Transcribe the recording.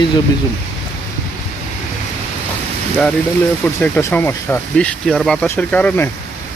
বিজুম গাড়িটা লয়ে পড়ছে একটা সমস্যা, বৃষ্টি আর বাতাসের কারণে।